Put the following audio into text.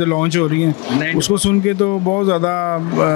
Launch हो रही हैं, उसको सुन के तो बहुत ज़्यादा।